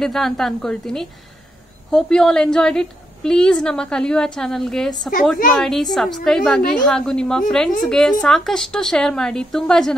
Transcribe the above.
ಅಂತ ಅನ್ಕೊಳ್ತೀನಿ. Hope you all enjoyed it. Please ನಮ್ಮ ಕಲಿಯುವ ಚಾನಲ್ಗೆ ಸಪೋರ್ಟ್ ಮಾಡಿ, ಸಬ್ಸ್ಕ್ರೈಬ್ ಆಗಿ ಹಾಗೂ ನಿಮ್ಮ ಫ್ರೆಂಡ್ಸ್ಗೆ ಸಾಕಷ್ಟು ಶೇರ್ ಮಾಡಿ. ತುಂಬಾ ಜನ.